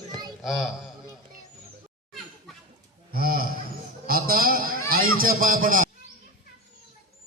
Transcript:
हा हा, आता आईच्या पाया पडा.